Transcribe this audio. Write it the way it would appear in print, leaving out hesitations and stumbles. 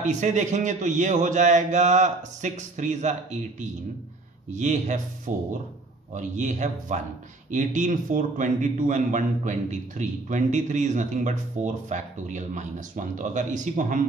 इसे देखेंगे तो ये हो जाएगा 6 3 18, ये है 4 और ये है 1। 18 4 22 and 1 23, 23 is nothing but 4 factorial minus 1। तो अगर इसी को हम